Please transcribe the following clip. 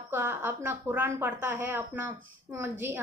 अपना कुरान पढ़ता है, अपना।